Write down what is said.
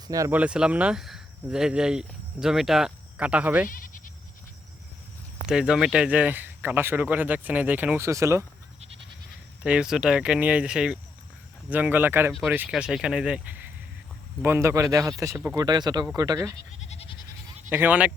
আর বলেছিলাম না যে এই জমিটা কাটা হবে, তো এই জমিটা এই যে কাটা শুরু করে দেখছেন, এই যে এখানে উঁচু ছিল, তো এই উঁচুটাকে নিয়ে যে সেই জঙ্গল আকারে পরিষ্কার সেইখানে যে বন্ধ করে দেওয়া হচ্ছে সে পুকুরটাকে, ছোটো পুকুরটাকে। এখানে অনেক।